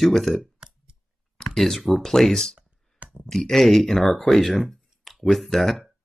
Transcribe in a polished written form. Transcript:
Do with it is replace the a in our equation with that